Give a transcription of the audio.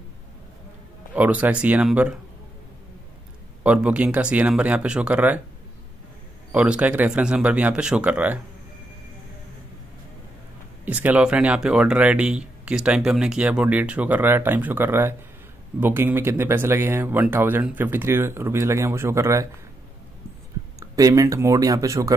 और उसका एक CA number और बुकिंग का CA number यहाँ पे शो कर रहा है और उसका एक रेफरेंस नंबर भी यहाँ पे शो कर रहा है। इसके अलावा फ्रेंड यहाँ पे ऑर्डर ID, किस टाइम पे हमने किया है वो डेट शो कर रहा है, टाइम शो कर रहा है, बुकिंग में कितने पैसे लगे हैं 1053 रुपीज़ लगे हैं वो शो कर रहा है, पेमेंट मोड यहाँ पे शो कर।